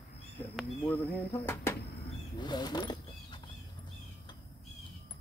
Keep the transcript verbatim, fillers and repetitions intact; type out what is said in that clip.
Definitely more than hand tight. Good idea.